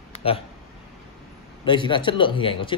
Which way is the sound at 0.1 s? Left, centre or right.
Centre.